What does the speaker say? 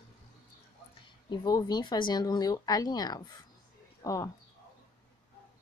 E vou vir fazendo o meu alinhavo, ó.